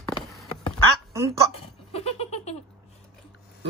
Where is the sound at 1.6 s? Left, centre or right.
Left.